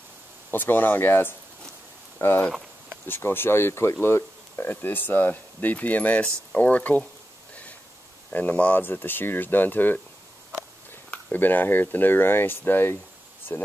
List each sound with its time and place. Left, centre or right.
0.5 s speech: left
8.3 s speech: left
11.1 s speech: left
13.5 s speech: left